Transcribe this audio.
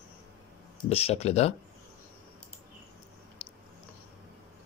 بالشكل ده.